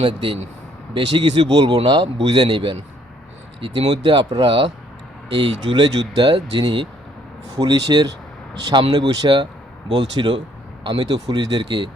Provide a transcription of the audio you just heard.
দিন বেশি কিছু বলবো না, বুঝে নেবেন। ইতিমধ্যে আপনারা এই জুলাই যোদ্ধা যিনি পুলিশের সামনে বসে বলছিল, আমি তো পুলিশদেরকে।